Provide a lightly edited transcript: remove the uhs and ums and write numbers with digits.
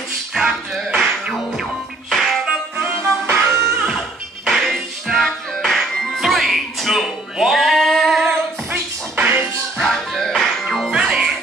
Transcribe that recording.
3, 2, 1, switch. Finish.